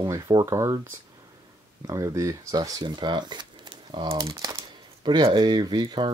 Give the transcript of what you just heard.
Only 4 cards. Now we have the Zacian pack. But yeah, a V card.